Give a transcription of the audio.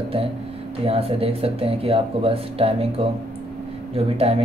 सकते हैं। तो यहाँ से देख सकते हैं कि आपको बस टाइमिंग को, जो भी टाइमिंग।